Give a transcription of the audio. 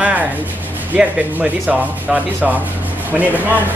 เรียนเป็นมื้อที่ 2 ตอนที่ 2 มื้อนี้เป็นงาน